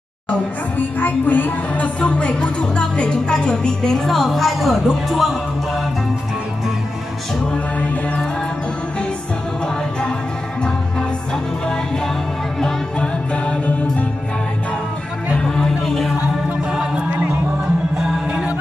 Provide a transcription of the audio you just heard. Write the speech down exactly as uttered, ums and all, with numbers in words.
Các quý khách quý tập trung về khu trung tâm để chúng ta chuẩn bị đến giờ khai lửa đúc chuông.